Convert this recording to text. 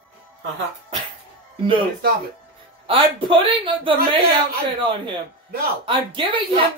No. Stop it. I'm putting the maid outfit on him. No. I'm giving him